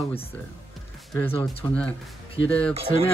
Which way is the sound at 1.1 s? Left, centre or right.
Centre.